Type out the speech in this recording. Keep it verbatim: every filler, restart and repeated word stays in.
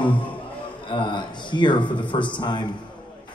Uh, here for the first time.